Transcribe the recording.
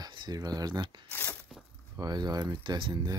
Zirvələrdən payız ayı müddətində.